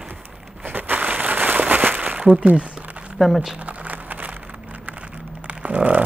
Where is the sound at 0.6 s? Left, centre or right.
Right.